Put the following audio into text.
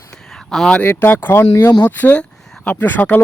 আর এটা খাওয়ার নিয়ম হচ্ছে আপনি সকালে।